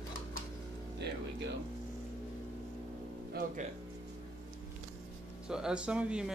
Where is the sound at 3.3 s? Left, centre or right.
Right.